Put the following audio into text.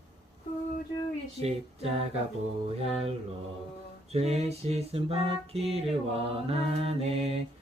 구주의 십자가 보혈로 죄 씻음 받기를 원하네.